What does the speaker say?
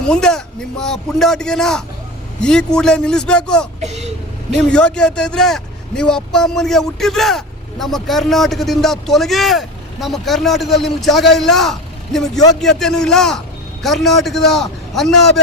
ಮುಂದೆ ನಿಮ್ಮ ಪುಂಡಾಟಿಗೆನ ಈ ಕೂಡಲೇ ನಿಲ್ಲಿಸಬೇಕು. ನಿಮ್ಮ ಯೋಗ್ಯತೆ ಇದ್ದರೆ, ನೀವು ಅಪ್ಪ ಅಮ್ಮನಿಗೆ ಹುಟ್ಟಿದ್ರೆ ನಮ್ಮ ಕರ್ನಾಟಕದಿಂದ ತೊಲಗಿ. ನಮ್ಮ ಕರ್ನಾಟಕದಲ್ಲಿ ನಿಮ್ಗೆ ಜಾಗ ಇಲ್ಲ, ನಿಮಗೆ ಯೋಗ್ಯತೆನೂ ಇಲ್ಲ. ಕರ್ನಾಟಕದ ಅನ್ನ.